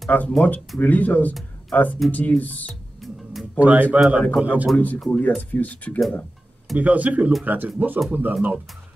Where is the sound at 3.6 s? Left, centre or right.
Right.